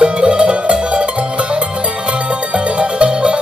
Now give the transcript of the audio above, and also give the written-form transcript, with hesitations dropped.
(no speech)